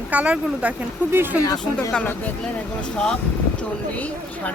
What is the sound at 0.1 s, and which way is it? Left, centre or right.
Speech, right.